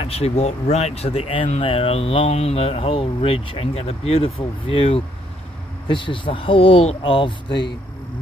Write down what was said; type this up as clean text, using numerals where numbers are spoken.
Actually walk right to the end there along the whole ridge and get a beautiful view. This is the whole of the